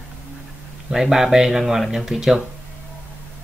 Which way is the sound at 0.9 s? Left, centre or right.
Centre.